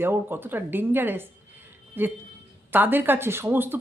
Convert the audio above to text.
দেওর কতটা ডেঞ্জারাস যে তাদের কাছে সমস্ত।